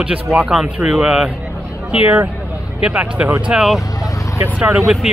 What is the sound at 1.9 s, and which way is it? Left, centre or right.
Speech, right.